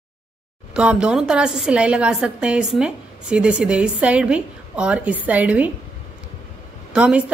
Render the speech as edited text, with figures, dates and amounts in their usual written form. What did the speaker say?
तो आप दोनों तरह से सिलाई लगा सकते हैं इसमें, सीधे सीधे इस साइड भी और इस साइड भी। तो हम इस